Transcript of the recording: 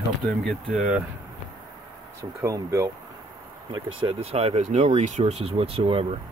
Help them get some comb built. Like I said, this hive has no resources whatsoever.